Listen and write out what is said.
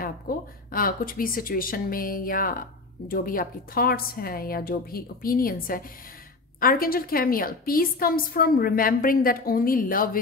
आपको कुछ भी सिचुएशन में या जो भी आपकी थॉट्स हैं या जो भी ओपिनियंस हैं। Archangel Camiel, peace comes from remembering that only love